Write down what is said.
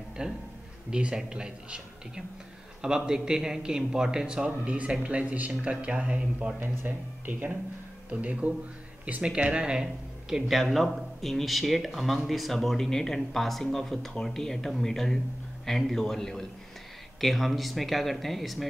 Decentralisation, ठीक है। अब आप देखते हैं कि importance of decentralisation का क्या है, इम्पोर्टेंस है, ठीक है ना। तो देखो इसमें कह रहा है कि develop initiate among the subordinate and passing of authority at a middle and lower level, कि हम जिसमें क्या करते हैं, इसमें।